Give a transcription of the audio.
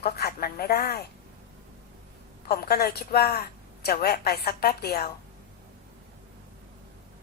ก็ขัดมันไม่ได้ ผมก็เลยคิดว่าจะแวะไปสักแป๊บเดียว